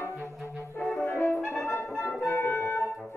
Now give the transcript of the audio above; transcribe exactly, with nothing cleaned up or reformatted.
(no speech)